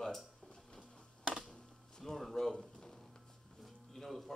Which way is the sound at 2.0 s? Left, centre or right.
Centre.